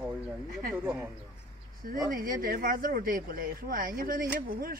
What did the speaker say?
好人，你这没有多好人。是的，那些这把字儿这不来说，你说那些不会。